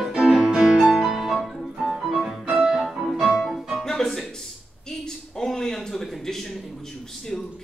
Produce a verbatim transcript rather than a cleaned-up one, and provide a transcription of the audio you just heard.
Number six, eat only until the condition in which you still